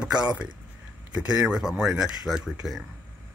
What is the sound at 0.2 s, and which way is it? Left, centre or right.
Speech, centre.